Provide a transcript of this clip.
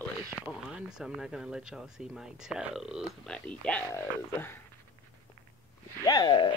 On, so I'm not gonna let y'all see my toes, but yes. Yes.